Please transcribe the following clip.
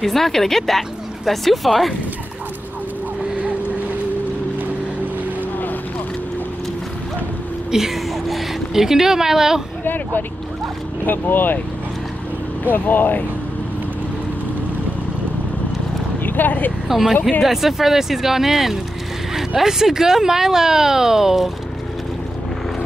He's not gonna get that. That's too far. You can do it, Milo. You got it, buddy. Good boy. Good boy. You got it. Oh my, okay. That's the furthest he's gone in. That's a good Milo.